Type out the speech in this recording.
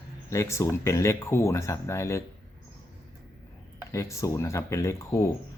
เลข0เป็นเลขคู่นะครับ ได้เลข0นะครับเป็นเลขคู่